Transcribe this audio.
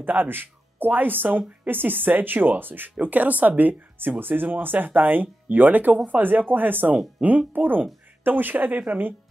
Quais são esses 7 ossos? Eu quero saber se vocês vão acertar, hein? E olha que eu vou fazer a correção um por um. Então escreve aí pra mim.